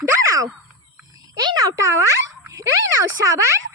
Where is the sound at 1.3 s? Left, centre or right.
Right.